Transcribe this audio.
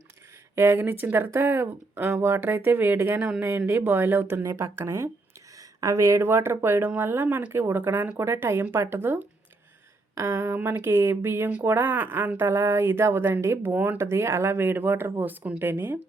వేగనిచ్చిన తర్వాత వాటర్ అయితే వేడిగానే ఉన్నాయండి, బాయిల్ అవుతున్నాయి పక్కనే. ఆ వేడి వాటర్ పోయడం వల్ల మనకి ఉడకడానికి కూడా టైం పట్టదు. మనకి బియ్యం కూడా అంతలా ఇది అవ్వదండి, బాగుంటుంది అలా వేడి వాటర్ పోసుకుంటేనే.